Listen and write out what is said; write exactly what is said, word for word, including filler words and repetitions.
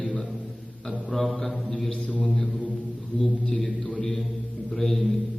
Отправка диверсионных групп вглубь территории Украины.